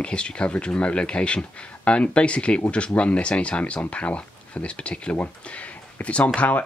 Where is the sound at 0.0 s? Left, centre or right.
Left.